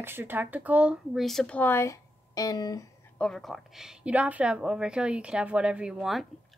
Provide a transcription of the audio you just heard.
Extra tactical, resupply, and overclock. You don't have to have overkill, you could have whatever you want.